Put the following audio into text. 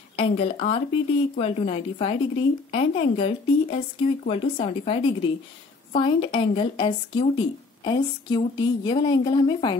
Angle RPT equal to 95 degree and angle TSQ equal to 75 degree. Find angle SQT. SQT ये वाला angle हमें find.